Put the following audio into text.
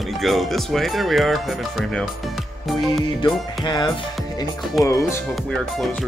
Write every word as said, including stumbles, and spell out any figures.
Let me go this way. There we are. I'm in frame now. We don't have any clothes. Hopefully our clothes are